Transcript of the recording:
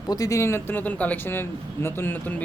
প্রতিদিনই নতুন নতুন কালেকশনের নতুন নতুন।